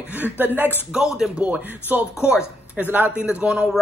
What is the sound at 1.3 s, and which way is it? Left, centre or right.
Speech, right.